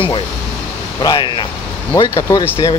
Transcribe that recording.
Мой. Правильно. Мой, который с левой.